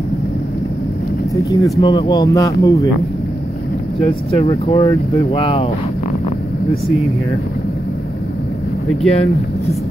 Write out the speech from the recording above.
Taking this moment while not moving, just to record the wow, the scene here. Again, just